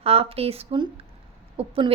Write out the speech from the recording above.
Half tea spoon ఉప్పును.